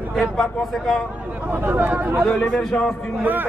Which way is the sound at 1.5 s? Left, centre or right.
Right.